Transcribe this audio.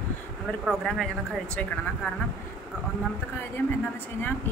നമ്മളൊരു പ്രോഗ്രാം കഴിഞ്ഞതൊക്കെ അഴിച്ചു വെക്കണം. കാരണം ഒന്നാമത്തെ കാര്യം എന്താണെന്ന് വെച്ച് കഴിഞ്ഞാൽ.